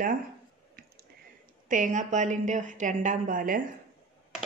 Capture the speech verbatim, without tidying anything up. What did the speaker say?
തേങ്ങാപ്പാലിന്റെ രണ്ടാം പാല്.